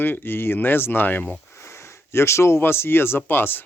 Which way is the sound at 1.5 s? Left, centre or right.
Left.